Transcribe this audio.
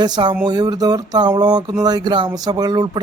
സാമൂഹ്യ വിരുദ്ധർ താവളമാക്കുന്നതായി ഗ്രാമസഭകളിൽ ഉൾപ്പെടെ.